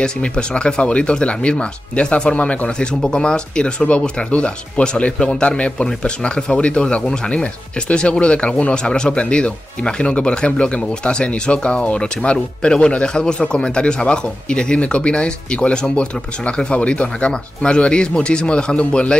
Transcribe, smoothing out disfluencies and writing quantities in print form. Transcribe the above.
Y mis personajes favoritos de las mismas. De esta forma me conocéis un poco más y resuelvo vuestras dudas, pues soléis preguntarme por mis personajes favoritos de algunos animes. Estoy seguro de que algunos habrá sorprendido. Imagino que por ejemplo que me gustasen Hisoka o Orochimaru, pero bueno, dejad vuestros comentarios abajo y decidme qué opináis y cuáles son vuestros personajes favoritos, nakamas. Me ayudaríais muchísimo dejando un buen like.